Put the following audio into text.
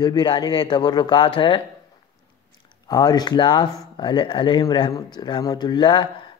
जो भी ईरानी में तबर्रुकात है और इस्लाफ अलैहिम रहमतुल्लाह।